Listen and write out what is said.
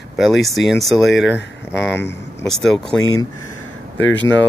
But at least the insulator was still clean. There's no